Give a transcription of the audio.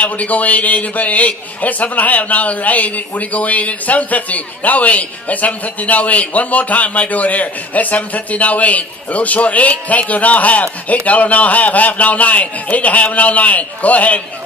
Would you go 8, 8, 8? At 7.5 now 8. Would you go 8? At 750 now 8. At 750 now 8. One more time I do it here. At 750 now 8. A little short 8. Thank you. Now half. $8 now half. Half now 9. 8.5 now 9. Go ahead.